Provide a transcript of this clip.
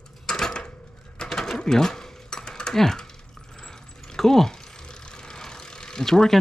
There we go. Yeah. Cool. It's working.